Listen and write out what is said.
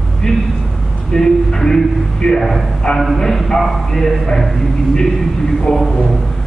This thing creates fear, and when you have fear like this, it makes it difficult for.